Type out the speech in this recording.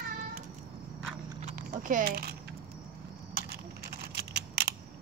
Okay.